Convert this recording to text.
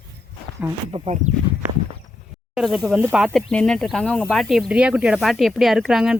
இப்போ பாரு, இப்போ வந்து பார்த்துட்டு நின்றுட்டு இருக்காங்க. அவங்க பாட்டி எப்படி, ரியா குட்டியோட பாட்டி எப்படி அறுக்குறாங்கன்னு.